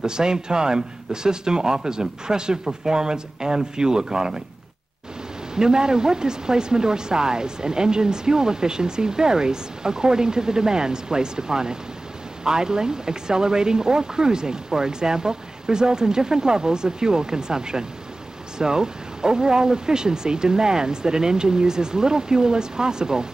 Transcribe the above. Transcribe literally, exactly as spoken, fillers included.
The same time, the system offers impressive performance and fuel economy. No matter what displacement or size, an engine's fuel efficiency varies according to the demands placed upon it. Idling, accelerating, or cruising, for example, result in different levels of fuel consumption. So, overall efficiency demands that an engine use as little fuel as possible.